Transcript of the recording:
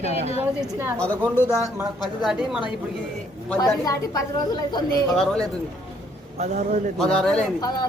రోజు ఇచ్చినారు. 11 మన 10 దాటి మన ఇప్పటికి 10 దాటి 10 దాటి 10 రోజులు అవుతుంది. 16 రోజులు అవుతుంది. 16 రోజులు. 16 రోజులు అయింది. 16.